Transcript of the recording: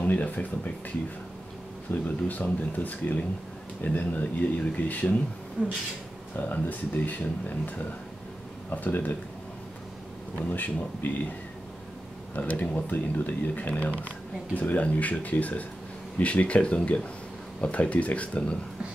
Only affects the back teeth. So you will do some dental scaling and then ear irrigation under sedation, and after that the owner should not be letting water into the ear canals. It's a very unusual case. Usually cats don't get otitis externa.